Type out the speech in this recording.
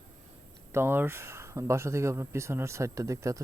তো আমার বাসা থেকে আপনার পিছনের সাইডটা দেখতে এত।